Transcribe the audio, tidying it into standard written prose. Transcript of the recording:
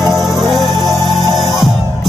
(no speech)